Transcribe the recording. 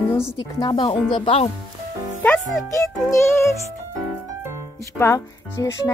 Sonst die knabbern unser Baum. Das geht nicht. Ich baue hier schnell.